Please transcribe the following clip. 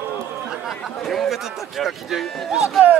Ja mówię, to taki tak idzie.